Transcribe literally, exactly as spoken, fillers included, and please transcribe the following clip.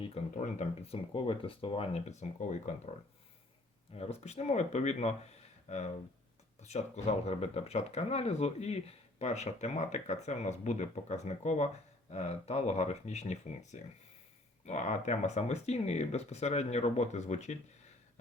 Контрольний, там підсумкове тестування, підсумковий контроль. Е, Розпочнемо, відповідно, е, спочатку з алгебри та початку аналізу, і перша тематика — це в нас буде показникова е, та логарифмічні функції. Ну, а тема самостійної безпосередньої роботи звучить.